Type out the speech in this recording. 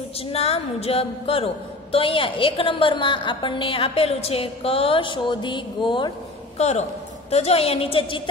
સૂચના મુજબ કરો. તો અહીંયા 1 નંબરમાં આપણને આપેલું છે ક શોધી ગોળ કરો. તો જો અહીંયા નીચે ચિત્ર.